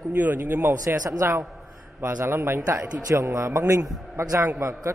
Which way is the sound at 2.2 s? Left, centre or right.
Right.